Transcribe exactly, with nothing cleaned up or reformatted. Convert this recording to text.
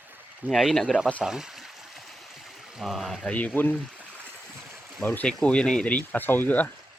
Ni air nak gerak pasang. Ha, saya pun baru seekor je naik tadi. Kasau juga lah.